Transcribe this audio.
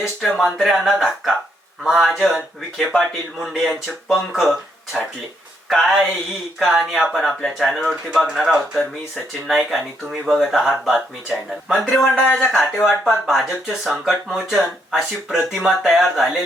ज्येष्ठ मंत्र्यांना धक्का, महाजन, विखे पाटील, मुंडे यांचे पंख छाटले. काय आहे ही कहाणी आपण आपल्या चॅनलवरती बघणार आहोत. तर मी सचिन नाईक आणि तुम्ही बघत आहात बातमी चॅनल. मंत्रिमंडळाच्या खातेवाटपात भाजपचे संकटमोचन अशी प्रतिमा तयार झालेली.